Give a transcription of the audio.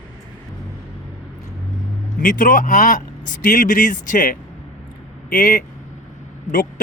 મિત્રો, આ steel bridge છે એ ડૉક્ટર.